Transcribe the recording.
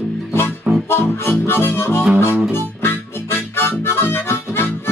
(no speech)